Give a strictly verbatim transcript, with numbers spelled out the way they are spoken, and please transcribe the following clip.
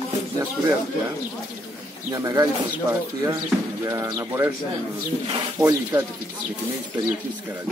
Μια σπουδαία δουλειά, μια μεγάλη προσπάθεια για να μπορέσουν όλοι οι κάτοικοι της συγκεκριμένης περιοχής της Καραλής.